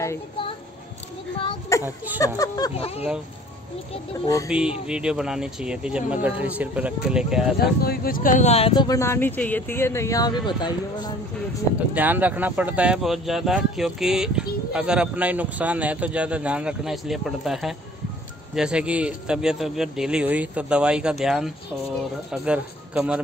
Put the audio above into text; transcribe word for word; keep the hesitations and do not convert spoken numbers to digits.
अच्छा, मतलब वो भी वीडियो बनानी चाहिए थी जब मैं गठरी सिर पर रख के लेके आया था। कोई कुछ कर रहा है तो बनानी चाहिए थी या नहीं, आप ही बताइए, बनानी चाहिए थी। तो ध्यान रखना पड़ता है बहुत ज़्यादा, क्योंकि अगर अपना ही नुकसान है तो ज़्यादा ध्यान रखना इसलिए पड़ता है। जैसे कि तबीयत वबीयत ढीली हुई तो दवाई का ध्यान, और अगर कमर।